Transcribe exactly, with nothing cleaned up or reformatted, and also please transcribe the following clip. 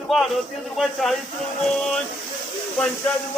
रुपये, अडतीस रुपये, चाळीस रुपये, पंचेचाळीस रुपये.